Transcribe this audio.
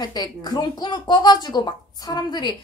할 때 그런 꿈을 꿔가지고 막 사람들이.